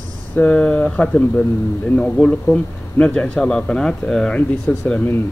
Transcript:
ختم انه أقول لكم نرجع ان شاء الله على القناة. عندي سلسلة من.